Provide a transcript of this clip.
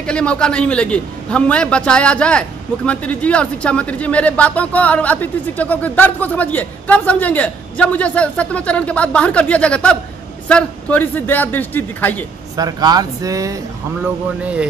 के लिए मौका नहीं मिलेगी। हमें बचाया जाए। मुख्यमंत्री जी और शिक्षा मंत्री जी मेरे बातों को और अतिथि शिक्षकों के दर्द को समझिए। कब समझेंगे? जब मुझे 7वें चरण के बाद बाहर कर दिया जाएगा तब। सर थोड़ी सी दया दृष्टि दिखाइए। सरकार से हम लोगों ने।